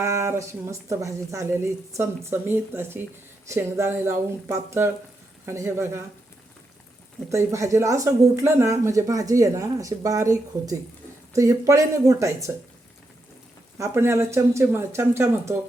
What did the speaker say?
अशी मस्त भाजी झालेली, चमचमीत अशी शेंगदाणे लावून पातळ. आणि हे बघा, आता ही भाजीला असं घोटलं ना म्हणजे भाजी आहे ना अशी बारीक होते. तर हे पळीने घोटायचं. आपण याला चमचा म्हणतो.